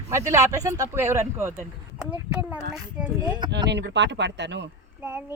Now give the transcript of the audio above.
మధ్యలో ఆపేసాను, తప్పుగా ఎవరు అనుకోవద్దండి. నేను ఇప్పుడు పాట పాడతాను.